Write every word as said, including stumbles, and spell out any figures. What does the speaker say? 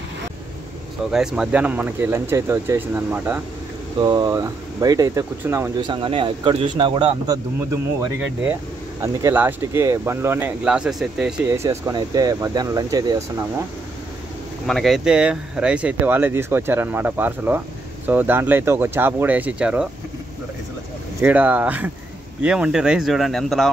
So guys మధ్యాహ్నం మనకి lunch అయితే వచ్చేసింది అనమాట. సో బయట అయితే కూర్చుందామని చూసాం కానీ ఎక్కడ చూసినా కూడా అంత దుమ్ము దుమ్ము వరిగడ్డి. అందుకే లాస్ట్కి బండిలోనే గ్లాసెస్ ఎత్తేసి వేసేసుకొని అయితే మధ్యాహ్నం లంచ్ అయితే చేస్తున్నాము. మనకైతే రైస్ అయితే వాళ్ళే తీసుకొచ్చారనమాట పార్సల్. సో దాంట్లో అయితే ఒక చేప కూడా వేసి ఇచ్చారు. ఇక్కడ ఏమంటే రైస్ చూడండి ఎంతలా.